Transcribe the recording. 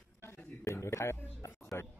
对，你们开。